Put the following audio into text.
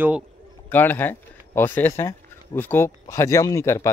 जो कण है, अवशेष हैं, उसको हजम नहीं कर पाता।